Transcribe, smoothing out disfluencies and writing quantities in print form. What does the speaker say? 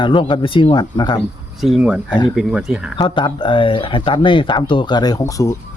ร่วมกันไปสี่งวดนะครับ เป็นสี่งวด อันนี้เป็นงวดที่ห้า เขาตัดให้ตัดในสามตัวก็ได้60